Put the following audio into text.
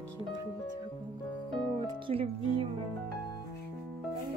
Такие уже ветер. О, такие любимые.